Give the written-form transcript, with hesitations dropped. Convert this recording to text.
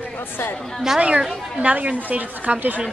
Well said. Now that you're in the stage of the competition,